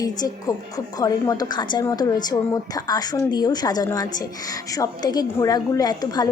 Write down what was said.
এই যে খুব খুব ঘরের মতো খাঁচার মতো রয়েছে, ওর মধ্যে আসন দিয়েও সাজানো আছে। সব থেকে ঘোড়াগুলো এত ভালো।